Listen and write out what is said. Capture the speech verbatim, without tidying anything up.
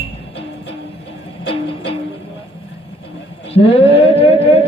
શેઠ.